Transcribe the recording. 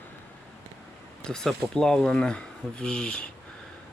Це все поплавлене.